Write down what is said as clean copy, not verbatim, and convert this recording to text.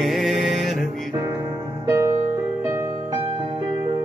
Of you.